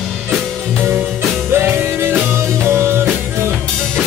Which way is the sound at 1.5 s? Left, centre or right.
Right.